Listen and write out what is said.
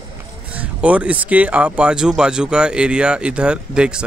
और इसके आप आजू बाजू का एरिया इधर देख सकते।